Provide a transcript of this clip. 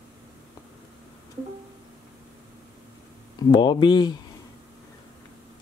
Bobby.